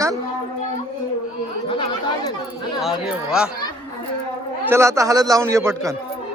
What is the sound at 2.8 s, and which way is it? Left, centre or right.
Speech, centre.